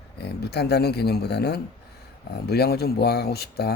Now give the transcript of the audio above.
예, 물탄다는 개념보다는 물량을 좀 모아가고 싶다.